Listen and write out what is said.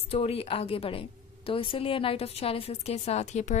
Story आगे बढ़े। तो इसलिए night of chalices के साथ ये।